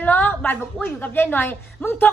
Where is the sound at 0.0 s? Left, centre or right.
Centre.